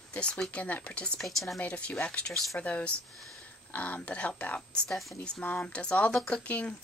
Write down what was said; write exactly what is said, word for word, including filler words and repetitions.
this weekend that participates, and I made a few extras for those um, that help out. Stephanie's mom does all the cooking.